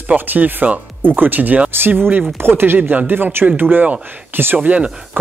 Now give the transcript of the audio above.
Sportif ou quotidien. Si vous voulez vous protéger bien d'éventuelles douleurs qui surviennent